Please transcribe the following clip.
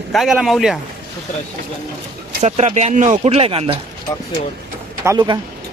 काय गेला माऊल्या? 1792. कुठला आहे कांदा? तालुका?